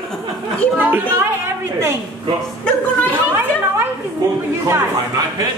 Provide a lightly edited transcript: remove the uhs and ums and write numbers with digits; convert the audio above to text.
Nói everything. Đừng có nói hết. Nói you guys. Không phải nói hết.